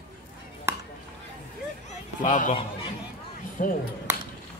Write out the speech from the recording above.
Love. 4.